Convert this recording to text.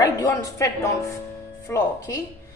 Right, you want straight down floor, okay?